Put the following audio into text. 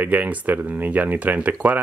Gangster negli anni 30 e 40.